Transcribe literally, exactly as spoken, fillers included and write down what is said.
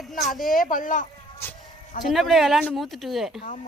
அதே பள்ளம். சின்ன பிள்ளை விளாண்டு மூத்துட்டுது. ஆமா.